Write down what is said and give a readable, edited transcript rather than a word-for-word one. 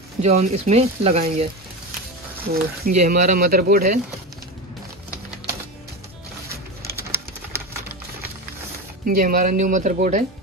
जो हम इसमें लगाएंगे। तो ये हमारा मदरबोर्ड है, ये हमारा न्यू मदरबोर्ड है।